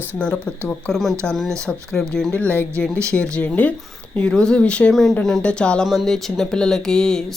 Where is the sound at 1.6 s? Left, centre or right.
Centre.